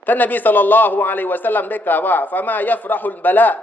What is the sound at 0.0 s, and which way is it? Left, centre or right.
A man's voice, left.